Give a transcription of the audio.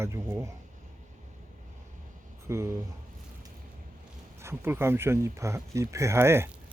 가지고 그 산불 감시원 입회하에.